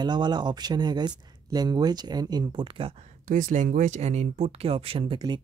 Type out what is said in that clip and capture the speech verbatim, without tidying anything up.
पहला वाला ऑप्शन है guys language and input का, तो इस language and input के ऑप्शन पे क्लिक।